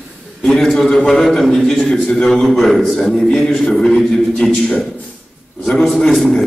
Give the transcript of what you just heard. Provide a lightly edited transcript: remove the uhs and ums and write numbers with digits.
Перед фотоаппаратом детишки всегда улыбаются, они верят, что вылетит птичка. Взрослые.